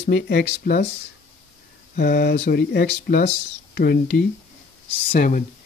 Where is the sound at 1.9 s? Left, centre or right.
Left.